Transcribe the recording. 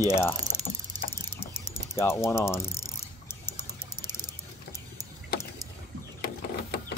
Yeah. Got one on.